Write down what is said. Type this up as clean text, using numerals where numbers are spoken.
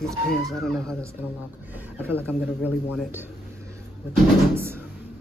These pants, I don't know how that's gonna look. I feel like I'm gonna really want it with the pants.